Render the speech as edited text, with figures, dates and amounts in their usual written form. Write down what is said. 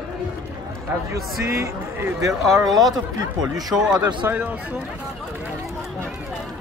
As you see, there are a lot of people. You show other side also.